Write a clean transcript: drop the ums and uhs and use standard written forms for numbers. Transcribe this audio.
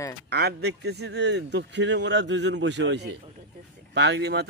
আর দেখতেছি যে দক্ষিণে ওরা দুজন বসে হয়েছে পাগড়ি মাথা।